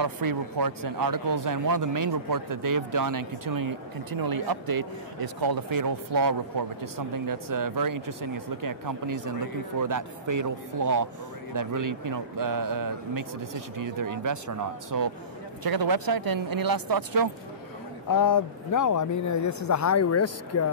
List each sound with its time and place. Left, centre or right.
0.0 s speech: right
18.0 s speech: left